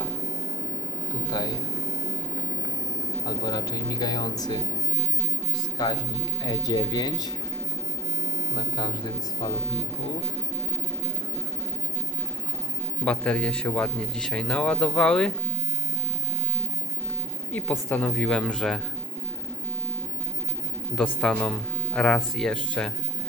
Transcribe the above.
Tutaj, albo raczej migający wskaźnik E9 na każdym z falowników. Baterie się ładnie dzisiaj naładowały i postanowiłem, że dostaną raz jeszcze.